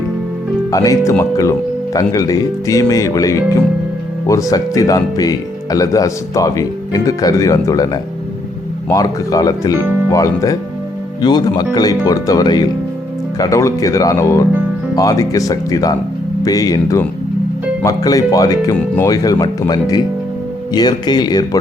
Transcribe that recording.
அனைத்து மக்களும் தங்களுடைய தீமையை விளைவிக்கும் ஒரு சக்தி தான் பேய் அல்லது அசுத்தாவி என்று கருதி வந்துள்ளன. மார்க்கு காலத்தில் வாழ்ந்த யூத மக்களை பொறுத்தவரையில் கடவுளுக்கு எதிரான ஓர் ஆதிக்க சக்தி தான் பேய் என்றும், மக்களை பாதிக்கும் நோய்கள் மட்டுமன்றி இயற்கையில் ஏற்படும்.